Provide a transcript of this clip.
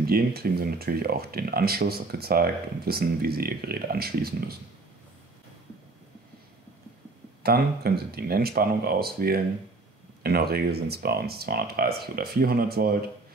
Gehen, kriegen Sie natürlich auch den Anschluss gezeigt und wissen, wie Sie Ihr Gerät anschließen müssen. Dann können Sie die Nennspannung auswählen. In der Regel sind es bei uns 230 oder 400 Volt.